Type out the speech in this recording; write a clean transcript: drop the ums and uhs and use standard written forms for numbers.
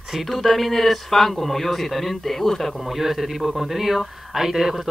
Si tú también eres fan como yo, si también te gusta como yo este tipo de contenido, ahí te dejo estos